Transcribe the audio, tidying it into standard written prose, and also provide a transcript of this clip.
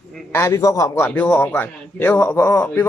อ่ะพี่โฟกหอมก่อนพี่โฟกหอมก่อนพี่โฟกพี่